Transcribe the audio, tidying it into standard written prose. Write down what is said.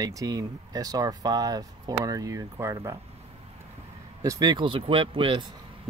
18 SR5 4Runner you inquired about. This vehicle is equipped with